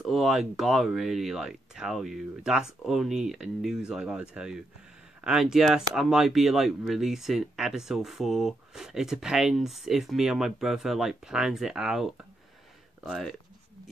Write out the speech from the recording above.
All I gotta really like tell you. That's only news I gotta tell you. And yes, I might be like releasing episode 4. It depends if me and my brother like plans it out. Like,